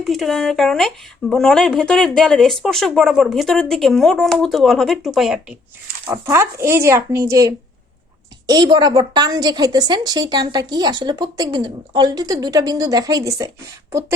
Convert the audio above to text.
পৃষ্ঠটানের কারণে নলের ভেতরের দেয়ালের স্পর্শক বরাবর ভেতরের দিকে মোট অনুভূত বল হবে 2 পাই RT। অর্থাৎ এই যে আপনি যে এই বরাবর টান যে খাইতেছেন, সেই টানটা কি আসলে প্রত্যেক বিন্দু, অলরেডি তো দুইটা বিন্দু দেখাই দিছে, প্রত্যেক।